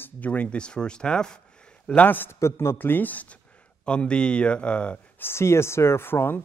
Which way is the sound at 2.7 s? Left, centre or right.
Left.